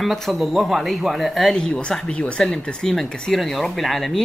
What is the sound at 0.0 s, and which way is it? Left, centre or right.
Speech, centre.